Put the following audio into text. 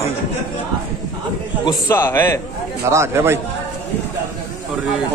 गुस्सा है, नाराज है भाई।